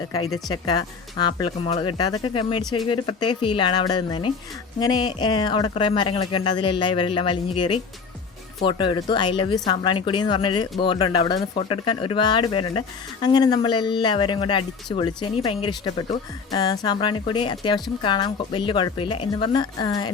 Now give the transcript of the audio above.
കൈതച്ചക്ക, ആപ്പിളൊക്കെ മുളക് ഇട്ട് അതൊക്കെ മേടിച്ച് കഴിക്കുമ്പോൾ ഒരു പ്രത്യേക ഫീലാണ് അവിടെ നിന്ന് തന്നെ. അങ്ങനെ അവിടെ കുറേ മരങ്ങളൊക്കെ ഉണ്ട്. അതിലെല്ലാം ഇവരെല്ലാം വലിഞ്ഞു കയറി ഫോട്ടോ എടുത്തു. I love you Sambranikodi എന്ന് പറഞ്ഞൊരു ബോർഡുണ്ട്. അവിടെ നിന്ന് ഫോട്ടോ എടുക്കാൻ ഒരുപാട് പേരുണ്ട്. അങ്ങനെ നമ്മളെല്ലാവരും കൂടെ അടിച്ചു പൊളിച്ച്. എനിക്ക് ഭയങ്കര ഇഷ്ടപ്പെട്ടു. സാമ്പ്രാണിക്കൊടി അത്യാവശ്യം കാണാൻ വലിയ കുഴപ്പമില്ല എന്ന് പറഞ്ഞ്.